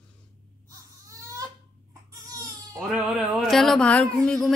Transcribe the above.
चलो बाहर घूमी घूमे।